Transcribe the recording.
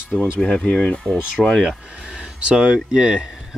The ones we have here in Australia. So yeah,